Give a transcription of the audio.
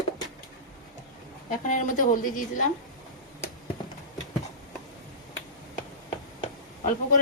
এখন এর মধ্যে হলদি দিয়ে দিলাম, অল্প করে।